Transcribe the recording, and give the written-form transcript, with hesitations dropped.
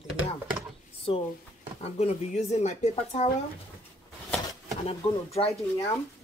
The yam. So I'm going to be using my paper towel and I'm going to dry the yam.